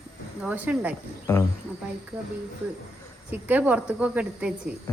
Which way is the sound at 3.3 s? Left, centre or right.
Centre.